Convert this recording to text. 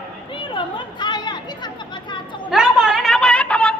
นี่เหรอเมืองไทยอ่ะที่ทำกับประชาชน เราบอกแล้วนะว่ารัฐมน